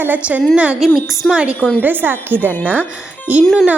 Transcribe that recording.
ಚೆನ್ನಾಗಿ ಮಿಕ್ಸ್ ಮಾಡಿಕೊಂಡ್ರೆ ಸಾಕಿದನ್ನು. ಇನ್ನು.